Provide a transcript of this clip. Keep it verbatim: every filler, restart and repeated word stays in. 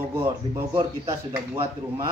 Bogor. Di Bogor kita sudah buat rumah.